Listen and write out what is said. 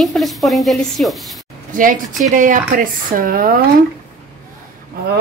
Simples, porém delicioso. Gente, tirei a pressão. Ó.